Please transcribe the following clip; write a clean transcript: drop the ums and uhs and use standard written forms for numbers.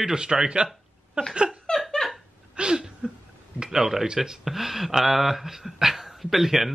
Noodle stroker. Good old Otis. Billion.